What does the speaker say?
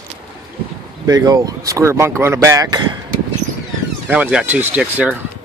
Big old square bunk on the back. That one's got two sticks there.